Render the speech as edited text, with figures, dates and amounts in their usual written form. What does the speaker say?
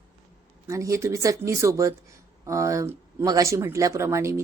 आणि हे तुम्ही चटणीसोबत, मगाशी म्हटल्याप्रमाणे मी.